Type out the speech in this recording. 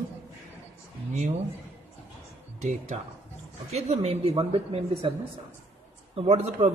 New data. Okay, the memory, 1 bit memory service. Now what is the